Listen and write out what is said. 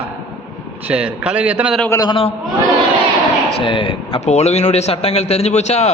சரி, கழுகு எத்தனை தடவை கழுகணும்? சரி, அப்போ ஒழுவினுடைய சட்டங்கள் தெரிஞ்சு போச்சா?